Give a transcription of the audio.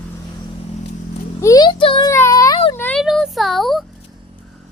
นี่เจอแล้วไดโนเสาร์